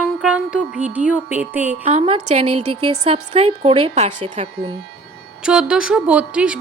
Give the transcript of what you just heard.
সংক্রান্ত ভিডিও পেতে আমার চ্যানেলটিকে সাবস্ক্রাইব করে পাশে থাকুন। 1432।